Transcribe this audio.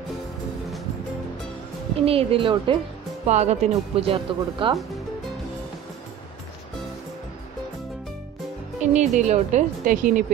ഇനി ഇതിലോട്ട് പാകത്തിന് ഉപ്പ് ചേർത്ത് കൊടുക്കാം. ഇനി ഇതിലോട്ട് തെഹിനി.